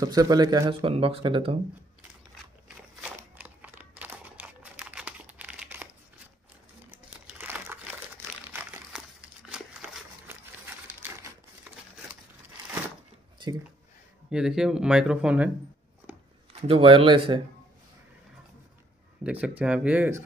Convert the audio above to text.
सबसे पहले क्या है, उसको अनबॉक्स कर लेता हूँ। ठीक है, ये देखिए माइक्रोफोन है जो वायरलेस है, देख सकते हैं आप। ये इसका।